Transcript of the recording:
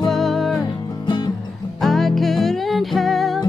Are. I couldn't help.